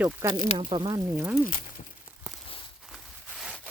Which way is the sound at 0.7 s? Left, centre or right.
Right.